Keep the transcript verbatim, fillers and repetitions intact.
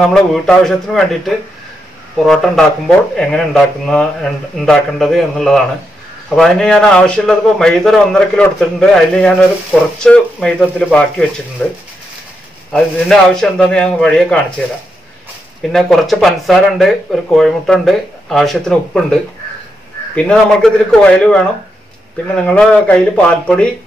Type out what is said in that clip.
നമ്മളെ വീട്ടാവശ്യത്തിന് വേണ്ടിയിട്ട് പൊറോട്ട ഉണ്ടാക്കുമ്പോൾ എങ്ങനെ ഉണ്ടാക്കുന്ന ഉണ്ടാക്കേണ്ടത് എന്നുള്ളതാണ്. അപ്പോൾ അതിന് ഞാൻ ആവശ്യമുള്ളത് ഇപ്പോൾ മൈദ ഒരു ഒന്നര കിലോ എടുത്തിട്ടുണ്ട്. അതിൽ ഞാനൊരു കുറച്ച് മൈദത്തിൽ ബാക്കി വെച്ചിട്ടുണ്ട്. അതിന്റെ ആവശ്യം എന്താണെന്ന് ഞാൻ വഴിയെ കാണിച്ചു തരാം. പിന്നെ കുറച്ച് പഞ്ചസാര ഉണ്ട്, ഒരു കോഴിമുട്ട ഉണ്ട്, ആവശ്യത്തിന് ഉപ്പുണ്ട്. പിന്നെ നമ്മൾക്ക് ഇതിലേക്ക് ഓയിൽ വേണം. പിന്നെ നിങ്ങളുടെ കയ്യിൽ പാൽപ്പൊടി.